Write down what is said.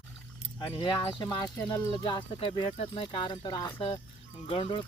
आणि हे असे मासे ना जास्त काही भेटत नाही, कारण तर असं गंडूळ.